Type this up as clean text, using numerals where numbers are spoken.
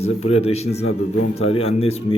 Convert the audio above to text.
Buraya da eşinizin adı, doğum tarihi, anne ismini